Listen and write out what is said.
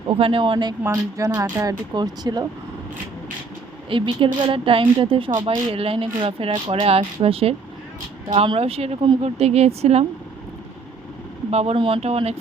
ওখানে অনেক মানুষজন হাঁটাহাঁটি করছিল। এই বিকেলবেলার টাইমটাতে সবাই রেল লাইনে ঘোরাফেরা করে আশপাশের। তো আমরাও সেরকম ঘুরতে গিয়েছিলাম। বাবুর মনটাও অনেক।